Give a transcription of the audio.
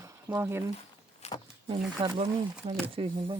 บ่เห็น แม่น้องพัดบ่มี แม่ได้ซื้อให้เบิ่ง